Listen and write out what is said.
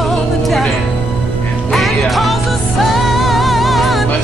The Lord, and we And cause the sun.